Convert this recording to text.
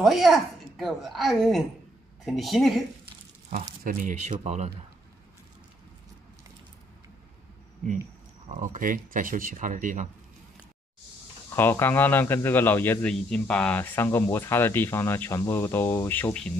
所以啊，个哎，肯定心里去。好，这里也修薄了的。好，OK，再修其他的地方。好，刚刚呢跟这个老爷子已经把三个摩擦的地方呢全部都修平。